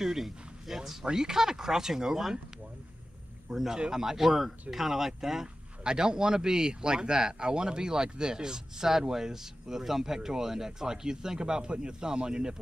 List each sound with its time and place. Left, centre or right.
0.0 s speech: centre
3.5 s speech: centre
5.9 s speech: right